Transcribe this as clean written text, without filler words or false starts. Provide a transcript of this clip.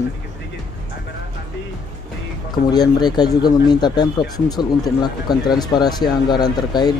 Kemudian mereka juga meminta Pemprov Sumsel untuk melakukan transparansi anggaran terkait.